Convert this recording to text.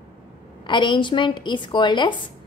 Arrangement is called as